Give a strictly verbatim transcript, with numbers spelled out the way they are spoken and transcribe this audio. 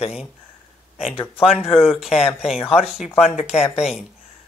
And to fund her campaign, how did she fund the campaign?